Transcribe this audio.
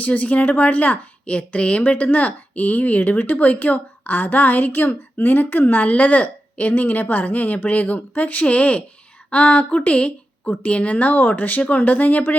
വിശ്വസിക്കാനായിട്ട് പാടില്ല. എത്രയും പെട്ടെന്ന് ഈ വീട് വിട്ടു പോയിക്കോ, അതായിരിക്കും നിനക്ക് നല്ലത് എന്നിങ്ങനെ പറഞ്ഞു കഴിഞ്ഞപ്പോഴേക്കും പക്ഷേ ആ കുട്ടി എന്ന ഓട്ടോറിക്ഷ കൊണ്ടുവന്നു കഴിഞ്ഞപ്പോഴേ.